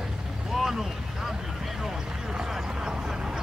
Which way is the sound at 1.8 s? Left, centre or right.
Centre.